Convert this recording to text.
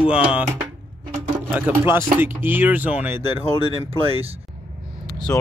Like a plastic ears on it that hold it in place. So